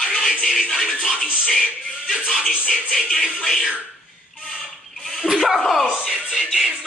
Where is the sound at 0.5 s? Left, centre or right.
Left.